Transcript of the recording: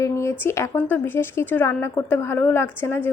নিয়েছি। এখন তো বিশেষ কিছু রান্না করতে ভালোও লাগছে না।